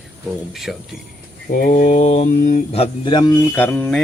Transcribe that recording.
Om Shanti. Om ഭദ്രം കർണേ.